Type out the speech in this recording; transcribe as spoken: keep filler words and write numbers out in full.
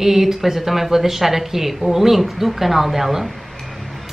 E depois eu também vou deixar aqui o link do canal dela.